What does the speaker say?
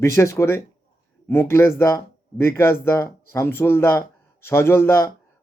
বিশেষ করে মুকলেশ দা, বিকাশ দা, শামসুল দা, সজল দা।